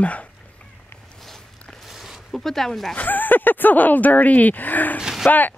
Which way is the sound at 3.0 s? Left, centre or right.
Left.